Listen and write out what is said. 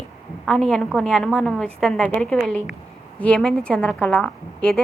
అని అనుకొని అనుమానం వచ్చి తన దగ్గరికి వెళ్ళి, ఏమైంది చంద్రకళ? ఏదైనా